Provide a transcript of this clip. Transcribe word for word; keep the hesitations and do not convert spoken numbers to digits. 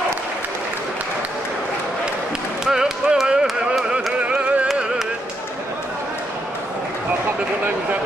I can't remember what language that